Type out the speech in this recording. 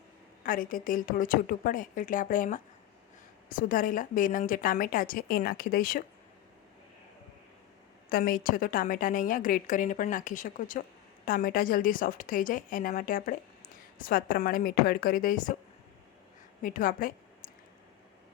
આ રીતે તેલ થોડું છૂટું પડે એટલે આપણે એમાં સુધારેલા બે નંગ જે ટામેટાં છે એ નાખી દઈશું. તમે ઈચ્છો તો ટામેટાને અહીંયા ગ્રેટ કરીને પણ નાખી શકો છો. ટામેટાં જલ્દી સોફ્ટ થઈ જાય એના માટે આપણે સ્વાદ પ્રમાણે મીઠું એડ કરી દઈશું. મીઠું આપણે